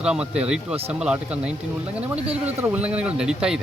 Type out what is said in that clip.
ಮತ್ತು right to assemble article 19 ಉಲ್ಲಂಘನೆ ಮಾಡಿ ಬೇರೆ ಬೇರೆ ಥರ ಉಲ್ಲಂಘನೆಗಳು ನಡೀತಾ ಇದೆ.